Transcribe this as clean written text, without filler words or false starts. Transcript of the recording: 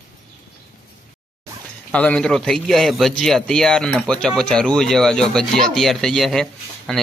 હવે મિત્રો, થઈ ગયા છે ભજીયા તૈયાર અને પોચા પોચા રૂ જેવા જો ભજીયા તૈયાર થઈ ગયા છે. અને.